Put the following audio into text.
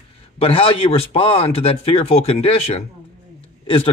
But how you respond to that fearful condition is